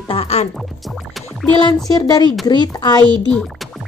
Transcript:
Dilansir dari Grid ID.